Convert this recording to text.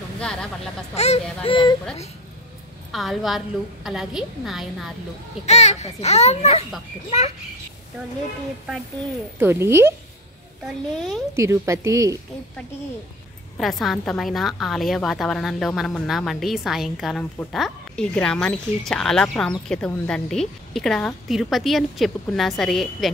శృంగార వల్లభ స్వామి దేవాలయాన్ని కూడా ఆళ్వార్లు అలాగే నాయనార్లు ఇక్కడ ప్రసిద్ధి చెందిన భక్తులు. తొలి తిరుపతి. తొలి తిరుపతి. తిరుపతి. ప్రశాంతమైన ఆలయ వాతావరణంలో మనం ఉన్నామండి ఈ సాయంకాలం పూట. ఈ గ్రామానికి చాలా ప్రాముఖ్యత ఉందండి. ఇక్కడ తిరుపతి అని చెప్పుకున్నా సరే.